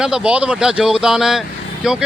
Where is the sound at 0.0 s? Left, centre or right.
Centre.